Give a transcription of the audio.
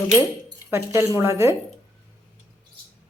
വറ്റൽ മുളക്.